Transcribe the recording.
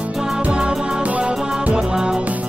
Wow, wow, wow, wow, wow, wow.